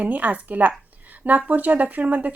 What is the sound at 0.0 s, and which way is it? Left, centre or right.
Speech, right.